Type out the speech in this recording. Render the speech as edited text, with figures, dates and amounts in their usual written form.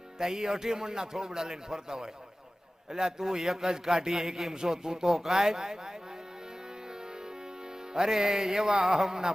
ત્યાં એ 2.5 મણના થોબડા લઈને ફરતા હોય. એટલે તું એક જ કાઢી એક એમ છો, તું તો કાંઈ. અરે એવા અહમના.